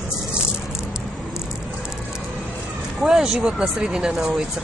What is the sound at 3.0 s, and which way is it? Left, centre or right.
Speech, centre.